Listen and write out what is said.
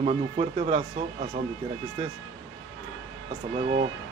Te mando un fuerte abrazo hasta donde quiera que estés. Hasta luego.